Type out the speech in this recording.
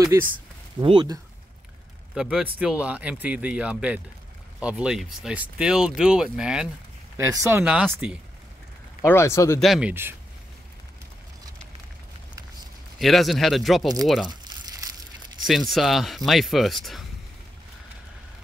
With this wood, the birds still empty the bed of leaves. They still do it, man. They're so nasty. All right, so the damage. It hasn't had a drop of water since May 1st.